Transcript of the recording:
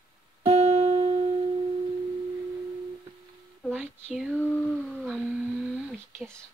Like you, I'm weak as